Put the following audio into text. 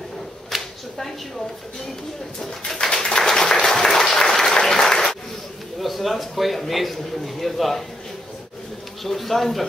So thank you all for being here. You know, so that's quite amazing when you hear that. So Sandra.